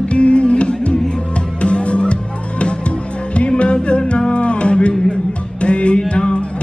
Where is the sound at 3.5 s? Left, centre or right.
Left.